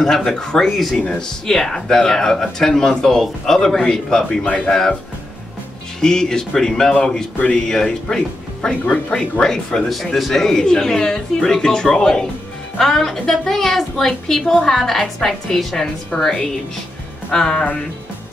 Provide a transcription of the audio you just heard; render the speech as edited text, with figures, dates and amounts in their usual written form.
Have the craziness that a 10-month-old other breed puppy might have. He is pretty mellow. He's pretty great for this age. I mean, pretty controlled. The thing is, like, people have expectations for age.